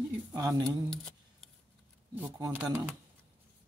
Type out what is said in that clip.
Ah, nem dou conta não.